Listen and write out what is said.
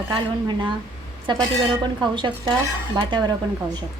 कालवण म्हणा, चपातीबरोबर पण खाऊ शकता, भाताबरोबर पण खाऊ शकता.